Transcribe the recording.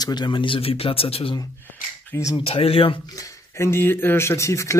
Gut, wenn man nicht so viel Platz hat für so ein riesen Teil hier. Handy, Stativ.